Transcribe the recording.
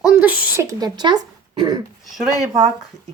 Onu da şu şekilde yapacağız. Şuraya bak.